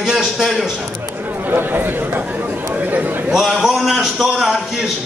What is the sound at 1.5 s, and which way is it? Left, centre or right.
Speech, right.